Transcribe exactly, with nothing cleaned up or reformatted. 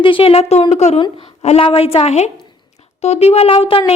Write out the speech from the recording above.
दिशेला तोंड करून लावायचा आहे. तो दिवा लावताना.